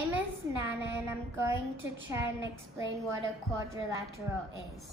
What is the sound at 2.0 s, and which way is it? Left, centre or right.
A woman's voice, centre.